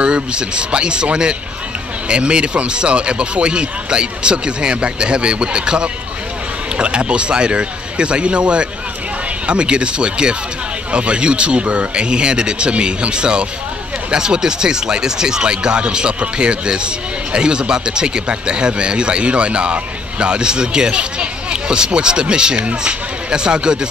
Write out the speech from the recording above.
Herbs and spice on it and made it for himself. And before he like took his hand back to heaven with the cup of apple cider, he was like, you know what? I'm gonna get this to a gift of a YouTuber, and he handed it to me himself. That's what this tastes like. This tastes like God himself prepared this, and he was about to take it back to heaven. He's like, you know what, nah, this is a gift for Sports the Missions. That's how good this